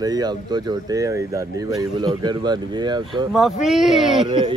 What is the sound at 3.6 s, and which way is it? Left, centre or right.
Speech, centre.